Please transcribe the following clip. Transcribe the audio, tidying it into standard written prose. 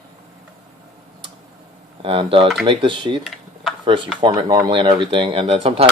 And to make this sheath, first you form it normally and everything, and then sometimes